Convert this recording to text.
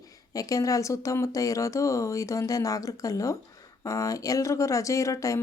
ಯಾಕೆಂದರೆ ಅಲ್ಲಿ ಸುತ್ತಮುತ್ತ ಇರೋದು ಇದೊಂದೇ ನಾಗರಕಲ್ಲು. ಎಲ್ರಿಗೂ ರಜೆ ಇರೋ ಟೈಮ್.